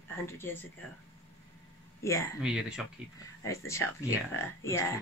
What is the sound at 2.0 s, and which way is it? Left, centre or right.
Speech, centre.